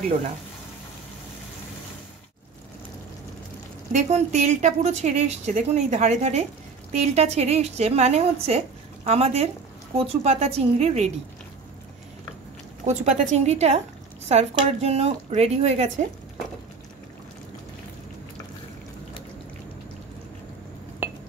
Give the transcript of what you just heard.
না। দেখুন তেলটা পুরো ছেড়ে এসছে, দেখুন এই ধারে ধারে তেলটা ছেড়ে এসছে, মানে হচ্ছে আমাদের কচু পাতা চিংড়ি রেডি। কচু পাতা চিংড়িটা সার্ভ করার জন্য রেডি হয়ে গেছে।